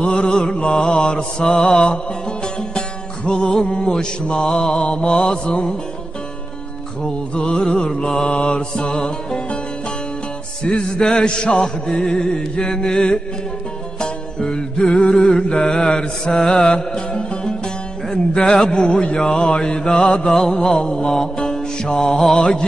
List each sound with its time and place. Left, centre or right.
0.0 s music: left
7.3 s music: left
10.7 s music: left
15.6 s music: left
20.3 s music: left